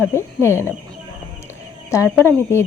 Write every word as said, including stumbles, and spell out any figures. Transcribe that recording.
নেড়ে নেব। তারপর আমি দিয়ে